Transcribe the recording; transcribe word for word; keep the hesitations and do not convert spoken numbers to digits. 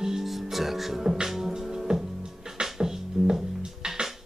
Subjection.